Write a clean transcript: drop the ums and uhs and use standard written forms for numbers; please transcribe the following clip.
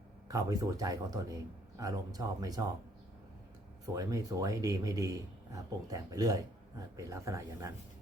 เข้าไปสู่ใจของตนเอง อารมณ์ชอบไม่ชอบ สวยไม่สวยดีไม่ดีปรุงแต่งไปเรื่อยเป็นลักษณะอย่างนั้น